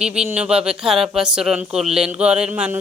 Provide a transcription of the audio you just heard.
বিভিন্নভাবে খারাপ আচরণ করলেন, ঘরের মানুষ।